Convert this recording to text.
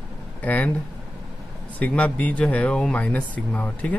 And sigma B जो है वो माइनस सिग्मा हो, ठीक है।